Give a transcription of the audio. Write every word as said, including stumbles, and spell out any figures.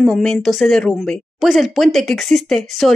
Momento se derrumbe, pues el puente que existe solo.